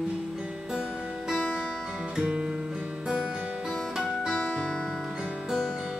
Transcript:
(no speech)